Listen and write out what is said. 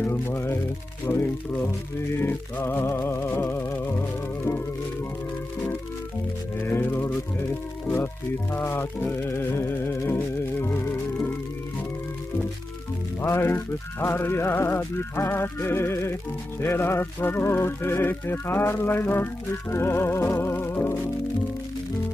Il maestro improvvisa e l'orchestra si tace, ma in quest'aria di pace c'è la sua voce che parla ai nostri cuori.